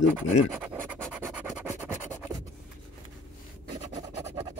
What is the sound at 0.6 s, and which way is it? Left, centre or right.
Scratch, centre.